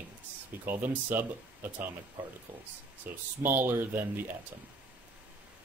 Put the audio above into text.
We call them subatomic particles, so smaller than the atom.